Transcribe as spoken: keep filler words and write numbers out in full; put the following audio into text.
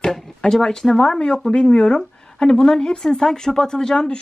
Acaba içinde var mı yok mu bilmiyorum. Hani bunların hepsinin sanki çöpe atılacağını düşünüyorum.